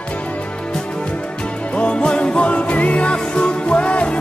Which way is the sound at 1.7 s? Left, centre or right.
Left.